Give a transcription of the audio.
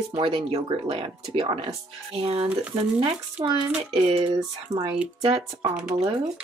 More than Yogurtland, to be honest. And the next one is my debt envelope.